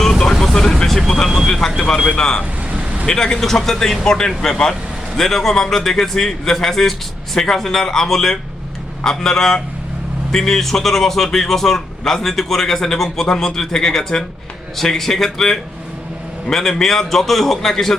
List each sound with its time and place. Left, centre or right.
0.0 s vehicle: centre
2.0 s a man's voice: centre
2.4 s vehicle: right
3.1 s a man's voice: centre